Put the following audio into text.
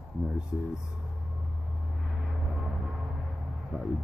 Nurses, probably.